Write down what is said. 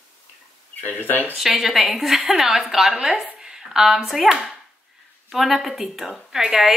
Stranger Things? Stranger Things. Now it's Godless. So yeah, bon appetito. All right guys.